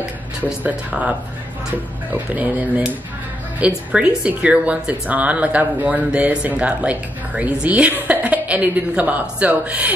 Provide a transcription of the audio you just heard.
Twist the top to open it, and then it's pretty secure once it's on. Like, I've worn this and got like crazy and it didn't come off. So